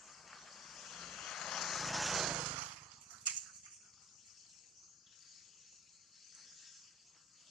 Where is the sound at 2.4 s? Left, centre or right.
Right.